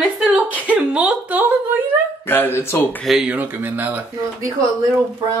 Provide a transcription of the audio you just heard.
Este lo quemó todo, mira. Guys, it's okay, yo no quemé nada. No, dijo little brown.